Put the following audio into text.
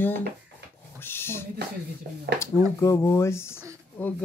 Uko boss.